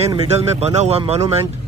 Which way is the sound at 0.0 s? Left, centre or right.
Centre.